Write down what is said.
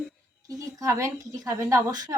কী কী খাবেন, কী কী খাবেন না, অবশ্যই।